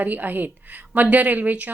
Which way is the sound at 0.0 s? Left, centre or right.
Right.